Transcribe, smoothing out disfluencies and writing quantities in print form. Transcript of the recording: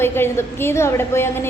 പോയി കഴിഞ്ഞതും ഗീതു അവിടെ പോയി അങ്ങനെ.